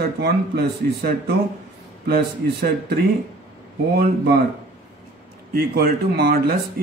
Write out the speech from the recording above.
Z1 plus Z2 plus Z3 whole bar equal to modulus.